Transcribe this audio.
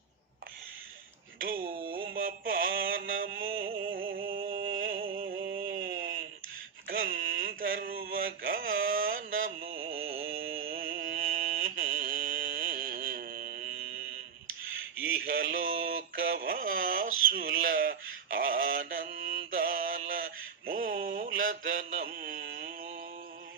ధూమపానము గంధర్వగానము ఇహలోకవాసుల ఆనందాల మూలధనం.